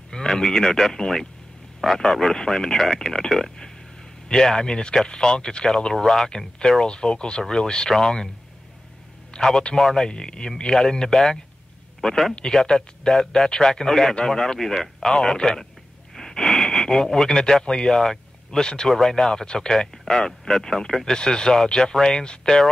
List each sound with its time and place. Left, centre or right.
0.1 s speech: centre
9.3 s a man's voice: centre
9.8 s speech: centre
10.0 s a man's voice: centre
19.4 s speech: centre